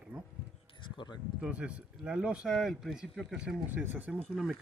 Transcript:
¿No? Es correcto. Entonces, la losa, el principio que hacemos es, hacemos una